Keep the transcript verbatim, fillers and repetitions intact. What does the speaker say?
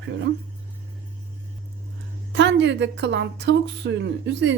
Yapıyorum. Tencerede kalan tavuk suyunun üzerine.